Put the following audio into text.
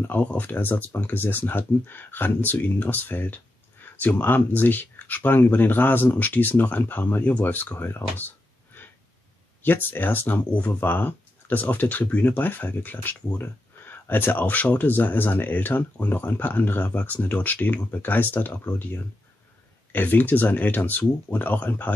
Auch auf der Ersatzbank gesessen hatten, rannten zu ihnen aufs Feld. Sie umarmten sich, sprangen über den Rasen und stießen noch ein paar Mal ihr Wolfsgeheul aus. Jetzt erst nahm Ove wahr, dass auf der Tribüne Beifall geklatscht wurde. Als er aufschaute, sah er seine Eltern und noch ein paar andere Erwachsene dort stehen und begeistert applaudieren. Er winkte seinen Eltern zu und auch ein paar